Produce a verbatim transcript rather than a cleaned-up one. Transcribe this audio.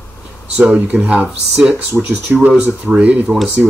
So you can have six, which is two rows of three, and if you want to see what